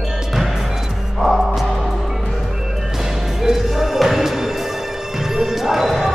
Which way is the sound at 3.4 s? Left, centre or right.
Centre.